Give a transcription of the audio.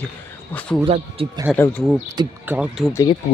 सूरज धूप धूप देखिए।